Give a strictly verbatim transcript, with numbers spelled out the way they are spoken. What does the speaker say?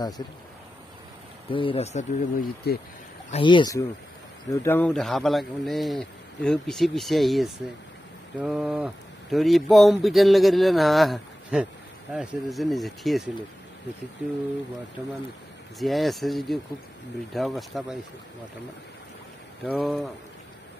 আছিল। তো এই ৰাস্তাটোৰে মই যেতিয়া আহি আছোঁ, দেউতা মোক দেখা পালাক, বোলে এইটো পিছে পিছে আহি আছে। তো ধৰি বম পিটন লগাই দিলে নহয়। তাৰপিছত এজনী জেঠী আছিলে, জেঠীটো বৰ্তমান জীয়াই আছে যদিও খুব বৃদ্ধ অৱস্থা পাইছে বৰ্তমান। তো।